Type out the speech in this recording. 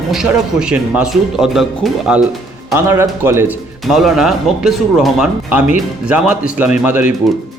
মোশাররফ হোসেন মাসুদ, অধ্যক্ষ, আল আনারাত কলেজ। মাওলানা মোখলেসুর রহমান, আমির, জামাত ইসলামী, মাদারীপুর।